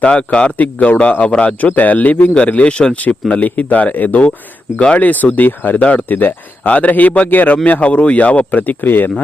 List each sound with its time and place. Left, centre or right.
0.0 s speech: left
0.5 s speech: left